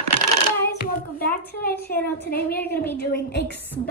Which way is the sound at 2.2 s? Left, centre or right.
Left.